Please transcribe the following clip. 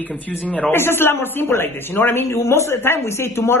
Confusing at all? It's just a lot more simple like this, you know what I mean? Most of the time we say tomorrow.